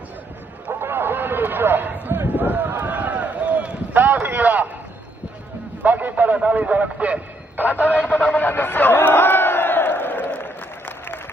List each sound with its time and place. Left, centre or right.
0.7 s a sound: right
5.9 s a man's voice: right
8.1 s crowd: left